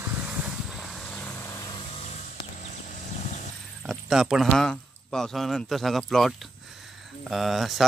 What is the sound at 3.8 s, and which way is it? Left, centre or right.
Speech, centre.